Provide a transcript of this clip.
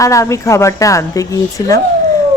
আর আমি খাবারটা আনতে গিয়েছিলাম।